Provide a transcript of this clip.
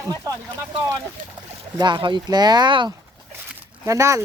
มาสอนกับมาก่อน ด่าเขาอีกแล้ว นั่น